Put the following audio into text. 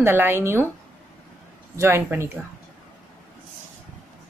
இந்த லைனையும் ஜாயின் பண்ணிக்கலாம்.